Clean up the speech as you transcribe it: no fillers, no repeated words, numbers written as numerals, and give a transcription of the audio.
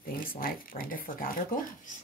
Things like Brenda forgot her gloves.